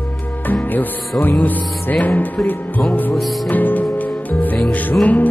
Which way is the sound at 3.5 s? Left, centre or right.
Left.